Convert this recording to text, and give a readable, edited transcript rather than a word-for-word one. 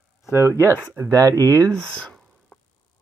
So yes, that is.